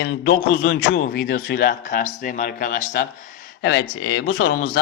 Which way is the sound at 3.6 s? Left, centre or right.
Left.